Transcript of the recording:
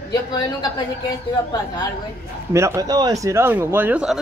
Yo pues nunca pensé que esto iba a pasar, güey. Mira, yo te voy a decir algo. Bueno, yo